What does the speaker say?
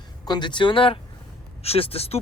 Кондиціонер, шестиступ.